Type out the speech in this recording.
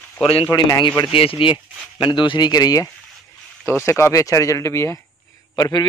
Coragen थोड़ी महंगी पड़ती है, इसलिए मैंने दूसरी करी है, तो उससे काफ़ी अच्छा रिजल्ट भी है। पर फिर भी।